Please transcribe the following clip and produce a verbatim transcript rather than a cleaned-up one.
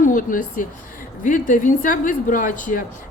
Самотності, від вінця безбрачия.